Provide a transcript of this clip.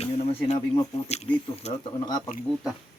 Hindi nyo naman sinabing maputik dito. Dapat ako nakapagbuta.